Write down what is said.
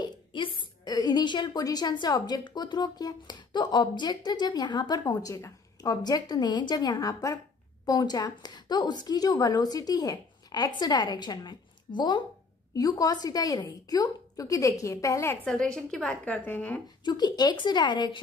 इस initial position से object को थ्रो किया, तो ऑब्जेक्ट जब यहाँ पर पहुंचेगा, ऑब्जेक्ट ने जब यहाँ पर पहुंचा तो उसकी जो वेलोसिटी है एक्स डायरेक्शन में वो you cos theta ही रही। क्यों? क्योंकि देखिए पहले एक्सेलरेशन की बात करते हैं, क्योंकि एक्स डायरेक्शन।